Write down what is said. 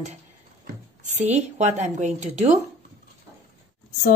See what I'm going to do. So